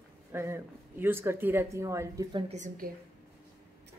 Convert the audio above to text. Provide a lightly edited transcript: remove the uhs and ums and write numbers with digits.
Use करती रहती हूँ ऑयल डिफरेंट किस्म के।